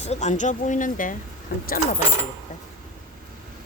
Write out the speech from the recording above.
썩 안 좋아 보이는데 한번 잘라봐야 되겠다.